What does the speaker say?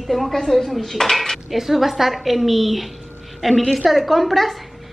Tengo que hacer eso, mis chicas. Eso va a estar en mi lista de compras.